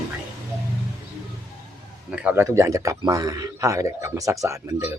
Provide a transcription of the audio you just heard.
ใหม่ นะครับ แล้วทุกอย่างจะกลับมาผ้าก็จะกลับมาซักสะอาดเหมือนเดิม